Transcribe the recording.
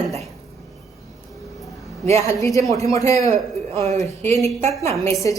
आहे. म्हणजे हल्ली जे मोठे मोठे हे निघतात ना मेसेज.